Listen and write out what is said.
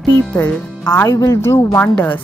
People, I will do wonders.